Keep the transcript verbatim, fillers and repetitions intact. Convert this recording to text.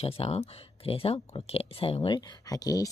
셔서 그래서 그렇게 사용을 하기.